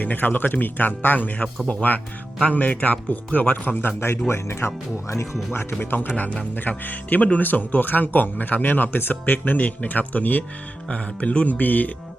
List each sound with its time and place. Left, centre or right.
0.0 s speech: left
4.3 s speech: left
5.5 s speech: left
6.1 s speech: left